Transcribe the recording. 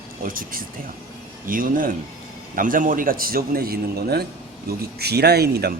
얼추 비슷해요. 이유는 남자 머리가 지저분해지는 거는 여기 귀 라인이란.